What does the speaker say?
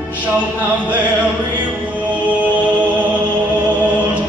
Shall have their reward.